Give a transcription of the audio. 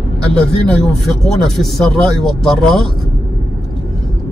الذين ينفقون في السراء والضراء.